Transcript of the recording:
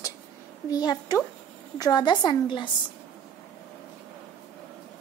We have to draw the sunglass.